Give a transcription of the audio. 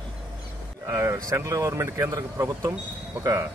central government కేంద్ర ప్రభుత్వం ఒక